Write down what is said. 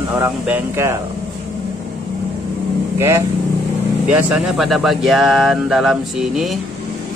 Orang bengkel. Oke, biasanya pada bagian dalam sini.